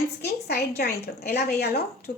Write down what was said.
హ్యాండ్స్కి సైడ్ జాయింట్లు ఎలా వేయాలో.